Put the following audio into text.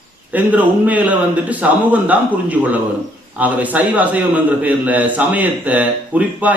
என்கிற உண்மையில வந்துட்டு சமூகம் தான் புரிஞ்சு கொள்ள வேணும். ஆகவே சைவ அசைவம் என்கிற பேர்ல சமயத்தை, குறிப்பா